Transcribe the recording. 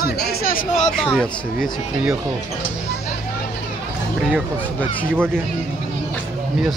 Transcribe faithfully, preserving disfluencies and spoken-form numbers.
Швеции. Видите, приехал, приехал сюда Тиволи. Место.